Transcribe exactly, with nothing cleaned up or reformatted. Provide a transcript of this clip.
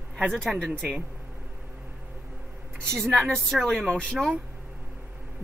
Has a tendency. She's not necessarily emotional.